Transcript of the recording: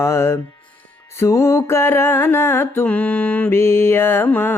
ಸೂಕರನ ತುಂಬಿಯ.